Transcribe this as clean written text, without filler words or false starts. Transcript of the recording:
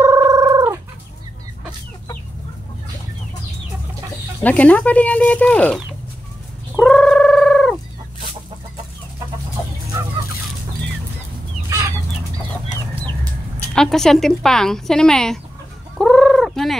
Nah, kenapa dengan dia tuh? Ah, kasihan timpang. Sini, Me. Kurr, ngene.